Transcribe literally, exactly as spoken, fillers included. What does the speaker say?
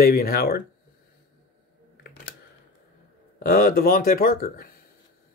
Xavier Howard. Uh, DeVante Parker.